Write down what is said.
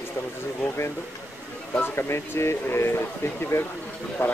Estamos desenvolvendo, basicamente, tem que ver para